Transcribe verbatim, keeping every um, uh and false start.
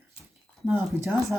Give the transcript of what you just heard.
Ne yapacağız?